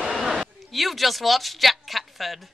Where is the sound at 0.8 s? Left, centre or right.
Centre.